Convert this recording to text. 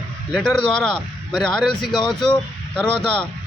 Letter ద్వారా మరి RLC కావచ్చు, తర్వాత.